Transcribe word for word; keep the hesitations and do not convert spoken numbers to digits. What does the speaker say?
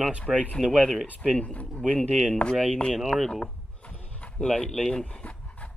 Nice break in the weather. It's been windy and rainy and horrible lately, and